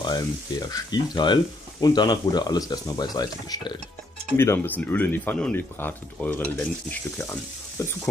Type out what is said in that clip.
Allem der Stielteil, und danach wurde alles erstmal beiseite gestellt. Wieder ein bisschen Öl in die Pfanne und ihr bratet eure Lendenstücke an. Dazu kommt